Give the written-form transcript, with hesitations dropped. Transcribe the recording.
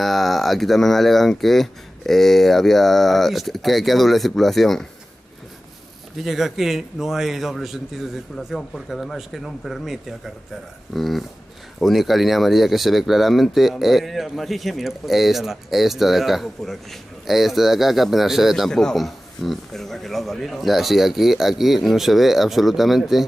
Aquí tamén alegan que había que é doble circulación. Dille que aquí non hai doble sentido de circulación porque ademais que non permite a carretera. A única línea amarilla que se ve claramente é amarilla, mira, é esta de acá. Por aquí. É esta de acá que apenas se ve tampouco. Lado, pero daquel lado alí non. Ya, sí, aquí non se ve absolutamente.